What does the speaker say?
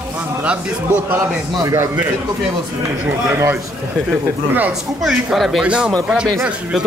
Mano, brabíssimo. Boto, parabéns, mano. Obrigado, nego. Sempre confio em você. Tamo junto, é nóis. Ferrou, Bruno. Não, desculpa aí, cara. Parabéns. Não, mano, parabéns. Eu tô